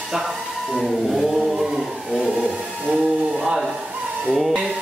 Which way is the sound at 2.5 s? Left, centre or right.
Centre.